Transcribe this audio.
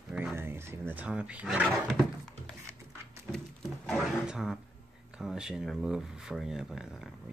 Very nice. Even the top here. The top. Caution, remove before you plant.